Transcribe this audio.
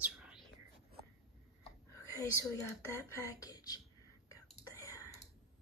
It's right here. Okay, so we got that package. Got that.